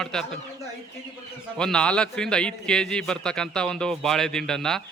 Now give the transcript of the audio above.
ಮಾಡ್ತಾ ಇರ್ತಾರೆ. 5 ಕೆಜಿ ಬರ್ತದೆ ಸರ್. ಒಂದು 4ರಿಂದ 5 ಕೆಜಿ ಬರ್ತಕ್ಕಂಥ ಒಂದು ಬಾಳೆ ದಿಂಡನ್ನು.